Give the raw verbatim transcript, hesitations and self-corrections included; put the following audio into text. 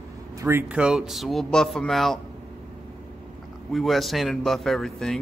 Three coats. So we'll buff them out. We wet sand and buff everything.